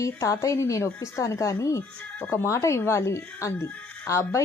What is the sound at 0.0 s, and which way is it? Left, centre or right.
Speech, left.